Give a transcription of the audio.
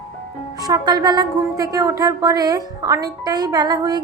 সকালবেলা ঘুম থেকে ওঠার পরে অনেকটাই বেলা হয়ে।